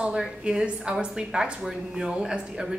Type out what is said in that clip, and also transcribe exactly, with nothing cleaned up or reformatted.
Seller is our sleep bags. We're known as the original.